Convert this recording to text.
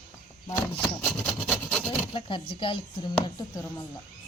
బాగా ఇష్టం. సో ఇట్లా కర్జికాయలు తురిమినట్టు తురమల్ల.